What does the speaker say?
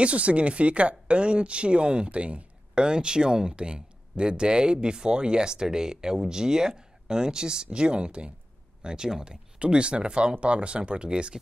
Isso significa anteontem. Anteontem. The day before yesterday. É o dia antes de ontem. Anteontem. Tudo isso, né, para falar uma palavra só em português. Que